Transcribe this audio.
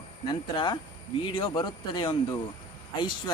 ನಂತರ ವಿಡಿಯೋ ಬರುತ್ತದೆ ಒಂದು. ಐಶ್ವರ್ಯ.